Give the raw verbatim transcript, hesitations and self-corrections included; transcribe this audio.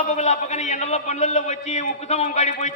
పగలు అప్పకని ఎండల్లో బండ్లల్లో వచ్చి ఉక్కు సమం కాడికి పోయి.